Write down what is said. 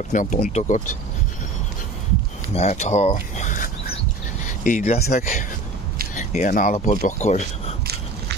A pontokat, mert ha így leszek, ilyen állapotban, akkor.